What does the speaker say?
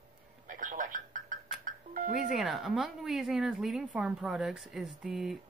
Make a selection. Louisiana. Among Louisiana's leading farm products is the